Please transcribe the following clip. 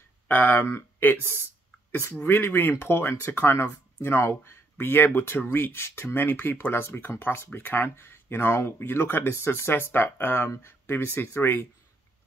It's really, really important to kind of, you know, be able to reach to many people as we can possibly can. You know, you look at the success that BBC Three